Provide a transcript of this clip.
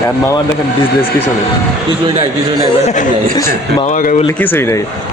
আর মামার দেখেন বিজনেস পিছনে। কিছুই নাই, কিছুই নাই, বেশি নাই। মামা কয় বললে কিছুই নাই।